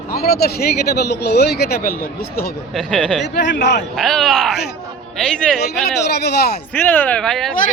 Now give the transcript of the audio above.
আমরা তো সেই গেটাপের লোক, ওই গেটাপের লোক, বুঝতে হবে। ইব্রাহিম ভাই। হ্যাঁ ভাই, এই যে এখানে দৌড়াবে ভাই। ছিঁড়ে ধরে ভাই।